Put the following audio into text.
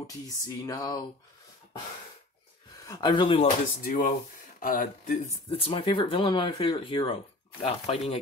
TC, no. I really love this duo. It's my favorite villain, my favorite hero, fighting.